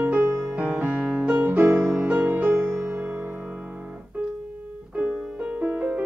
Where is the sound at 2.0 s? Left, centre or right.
Right.